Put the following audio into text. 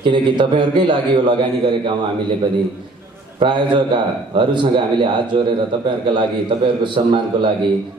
किनकि तपाईहरुकै लागि यो लगानी गरेका हौँ। हामीले पनि प्रायोजकहरूसँग हामीले हात जोडेर तपाईहरुका लागि, तपाईहरुको सम्मानको लागि।